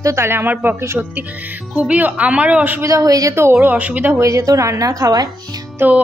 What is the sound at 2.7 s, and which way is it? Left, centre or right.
Speech, right.